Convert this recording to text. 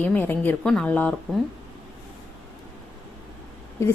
இறங்கியிருக்கும், நல்லாயிருக்கும். இது.